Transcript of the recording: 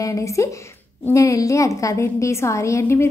అనేసి నేను వెళ్ళి అది కాదండి, సారీ అండి, మీరు.